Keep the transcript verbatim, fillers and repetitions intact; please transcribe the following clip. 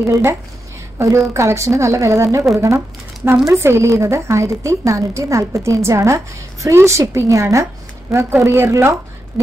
കളുടെ ഒരു കളക്ഷന് നല്ല വില തന്നെ കൊടുക്കണം. നമ്മൾ സെയിൽ ചെയ്യുന്നത് ആയിരത്തി നാനൂറ്റി നാൽപ്പത്തി അഞ്ചാണ്. ഫ്രീ ഷിപ്പിംഗ് ആണ്. കൊറിയറിലോ.